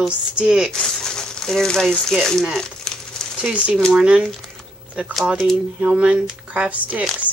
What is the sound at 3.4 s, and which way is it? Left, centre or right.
Speech, right.